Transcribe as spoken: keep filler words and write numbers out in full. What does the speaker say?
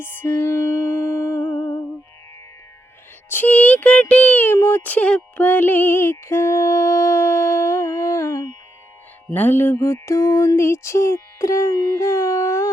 చీకటేమో చెప్పలేక నలుగుతోంది చిత్రంగా.